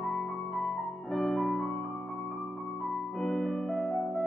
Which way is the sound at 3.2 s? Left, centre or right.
Centre.